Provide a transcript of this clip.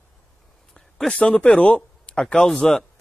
Quest'anno però, a causa